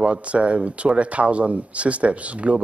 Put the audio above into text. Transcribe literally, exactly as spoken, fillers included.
About uh, two hundred thousand systems globally.